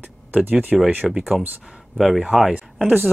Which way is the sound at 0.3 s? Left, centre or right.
Right.